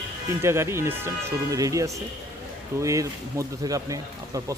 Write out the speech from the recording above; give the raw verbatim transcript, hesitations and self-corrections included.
তিনটা গাড়ি ইনস্ট্যান্ট শোরুমে রেডি আছে। তো এর মধ্যে থেকে আপনি আপনার।